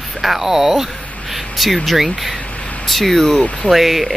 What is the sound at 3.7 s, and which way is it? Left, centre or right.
Speech, centre.